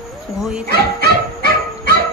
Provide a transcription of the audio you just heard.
وهو يتعب.